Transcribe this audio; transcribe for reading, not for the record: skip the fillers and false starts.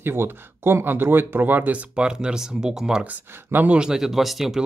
И вот, com Android Providers Partners Bookmarks. Нам нужно эти два системы.